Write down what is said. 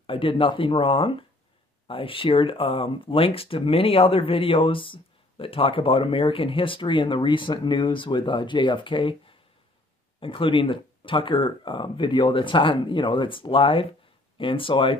I did nothing wrong. I shared links to many other videos that talk about American history and the recent news with JFK, including the Tucker video that's on, you know, that's live. And so I